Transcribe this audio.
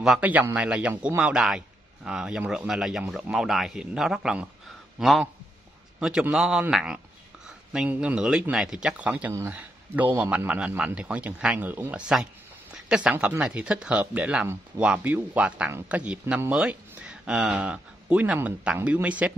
Và cái dòng này là dòng của Mao Đài, dòng rượu này là dòng rượu Mao Đài thì nó rất là ngon, nói chung nó nặng nên nửa lít này thì chắc khoảng chừng đô mà mạnh mạnh mạnh mạnh thì khoảng chừng hai người uống là say. Cái sản phẩm này thì thích hợp để làm quà biếu, quà tặng có dịp năm mới, cuối năm mình tặng biếu mấy sếp.